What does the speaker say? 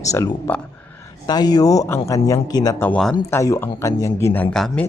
Sa lupa. Tayo ang kanyang kinatawan, tayo ang kanyang ginagamit.